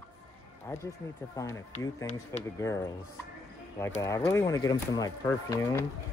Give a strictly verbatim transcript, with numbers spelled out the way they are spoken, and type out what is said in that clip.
I just need to find a few things for the girls. Like, uh, I really want to get them some like perfume.